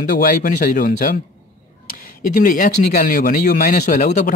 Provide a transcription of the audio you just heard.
त वाइ पनि सजिलो हुन्छ। यदि तिमीले एक्स निकाल्ने हो भने यो माइनस वाइलाई उता।